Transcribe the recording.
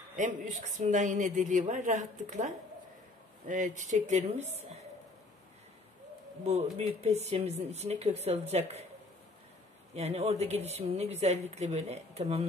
Hem üst kısmından yine deliği var. Rahatlıkla çiçeklerimiz bu büyük pet şişemizin içine kök salacak. Yani orada gelişimini güzellikle böyle tamamlayacak.